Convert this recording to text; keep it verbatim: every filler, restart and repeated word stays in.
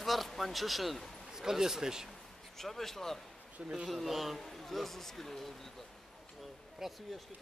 Edward Pańczyszyn. Skąd jesteś? Z Przemyśla. Przemyśla, No, Jezus. Pracujesz tutaj?